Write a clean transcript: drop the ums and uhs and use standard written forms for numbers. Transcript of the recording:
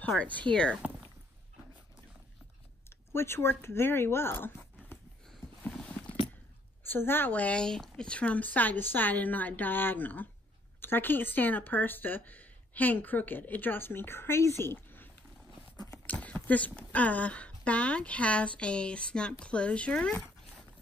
Parts here, which worked very well. So that way it's from side to side and not diagonal. So I can't stand a purse to hang crooked. It drives me crazy. This bag has a snap closure.